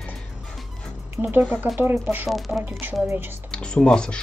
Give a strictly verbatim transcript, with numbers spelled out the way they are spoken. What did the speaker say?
Но только который пошел против человечества. С ума сошел.